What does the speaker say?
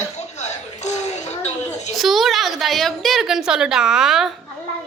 சூடாகுதா? எப்படி இருக்குன்னு சொல்லுடா.